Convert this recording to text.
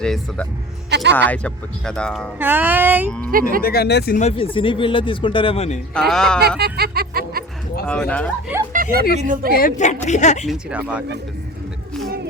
Jayasudha. Hi చెప్పొచ్చు కదా. Hi. ఎందుకంటే సినీ ఫీల్డ్ లో తీసుకుంటారేమని. అవునా? నుంచి రా, బాగా కనిపిస్తుంది.